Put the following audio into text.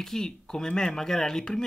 Chi come me magari alle prime